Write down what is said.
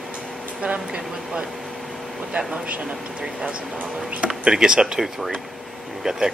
But I'm good with that motion up to $3,000. But it gets up to three. You've got that.